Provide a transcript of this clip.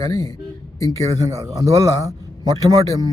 కానీ ఇంకే విధంగా కాదు. అందువల్ల మొట్టమొదటి